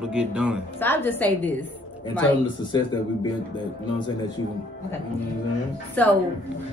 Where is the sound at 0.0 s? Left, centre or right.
Centre.